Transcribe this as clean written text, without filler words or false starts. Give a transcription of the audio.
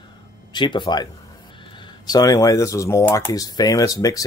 Cheapified. So anyway, this was Milwaukee's famous mixing